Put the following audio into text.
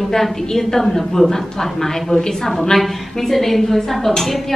Kg thì yên tâm là vừa vặn thoải mái với cái sản phẩm này. Mình sẽ đến với sản phẩm tiếp theo.